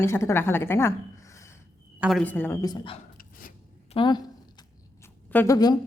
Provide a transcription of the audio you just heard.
সাথে তো রাখা লাগে, তাই না? আবার বিসমিল্লাহ বিসমিল্লাহ। সেদ্ধ ডিম।